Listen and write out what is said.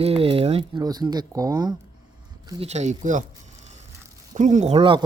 예요. 이렇게 생겼고 크기 차이 있고요. 굵은 거 골라갖고.